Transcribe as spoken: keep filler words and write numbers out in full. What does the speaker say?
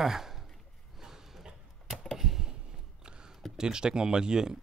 Den stecken wir mal hier.